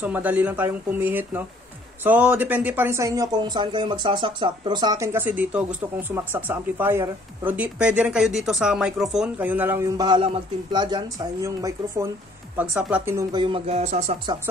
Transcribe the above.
So madali lang tayong pumihit, no? So depende pa rin sa inyo kung saan kayo magsasaksak. Pero sa akin kasi dito gusto kong sumaksak sa amplifier. Pero pwede rin kayo dito sa microphone. Kayo na lang yung bahala magtimpla dyan sa inyong microphone pag sa platinum kayo magsasaksak.